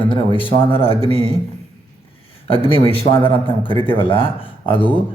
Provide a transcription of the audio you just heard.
ಅಂದರೆ ವೈಶ್ವಾನರ ಅಗ್ನಿ, ಅಗ್ನಿ ವೈಶ್ವಾನರ ಅಂತ ನಾವು ಕರಿತೇವಲ್ಲ, ಅದು.